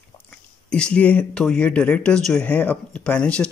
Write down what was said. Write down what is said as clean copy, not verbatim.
इसलिए तो ये डायरेक्टर्स जो हैं अब फाइनेंशियल।